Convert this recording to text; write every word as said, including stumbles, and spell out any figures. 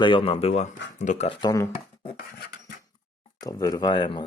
Przyklejona była do kartonu. To wyrwałem, ale